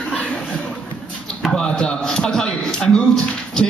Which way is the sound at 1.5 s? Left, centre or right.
Centre.